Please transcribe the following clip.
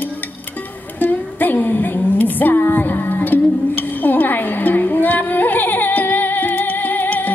Tình dài ngày ngắn.